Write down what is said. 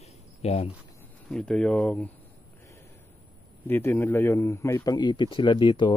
Yan. Ito yung dito nila yon, may pang-ipit sila dito.